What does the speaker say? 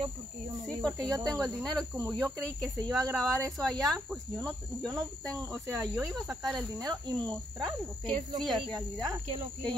Porque yo no Sí, porque yo tengo el dinero y como yo creí que se iba a grabar eso allá, pues yo no tengo, o sea, yo iba a sacar el dinero y mostrarlo, que sí es realidad. Que